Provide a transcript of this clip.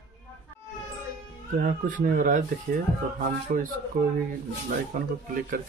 तो यहाँ कुछ नहीं हो रहा है देखिए। तो हमको इसको भी आइकन को क्लिक करके।